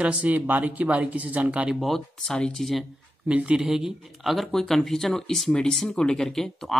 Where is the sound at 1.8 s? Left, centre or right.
Centre.